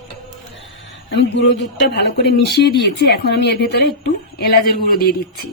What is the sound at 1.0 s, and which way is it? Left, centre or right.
A man's voice, left.